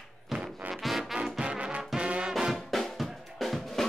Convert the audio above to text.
(no speech)